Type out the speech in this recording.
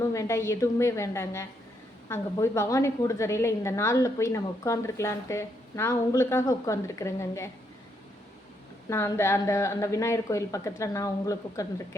வேண்டாம், எதுவுமே வேண்டாங்க. அங்கே போய் பவானி கூடுதுறையில் இந்த நாளில் போய் நம்ம உட்காந்துருக்கலான்ட்டு நான் உங்களுக்காக உட்காந்துருக்குறேங்கங்க. நான் அந்த அந்த அந்த விநாயகர் கோயில் பக்கத்தில் நான் உங்களுக்கு உட்காந்துருக்கேன்.